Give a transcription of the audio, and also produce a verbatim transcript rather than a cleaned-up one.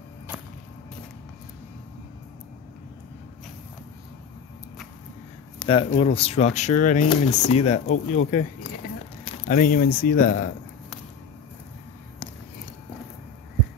That little structure, I didn't even see that. Oh, you okay? Yeah. I didn't even see that.